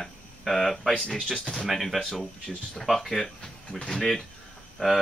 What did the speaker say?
Basically it's just a fermenting vessel, which is just a bucket with the lid.